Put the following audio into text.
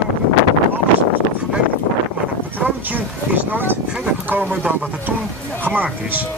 Alles moest nog verbeterd worden, maar het patroontje is nooit verder gekomen dan wat er toen gemaakt is.